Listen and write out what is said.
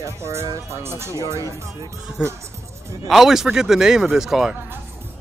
FRS, I don't know, GR86. I always forget the name of this car.